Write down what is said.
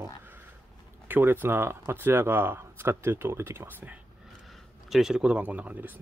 強烈な艶が使ってると出てきますね。チェリシェリコードバンこんな感じですね。